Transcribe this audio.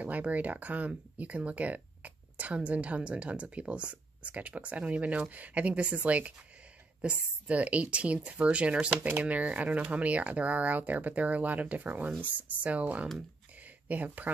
Artlibrary.com, you can look at tons and tons and tons of people's sketchbooks. I don't even know. I think this is like the 18th version or something in there. I don't know how many there are out there, but there are a lot of different ones. So they have